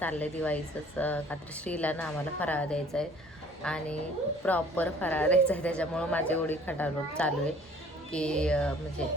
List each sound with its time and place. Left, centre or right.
0.0 s a woman's voice: centre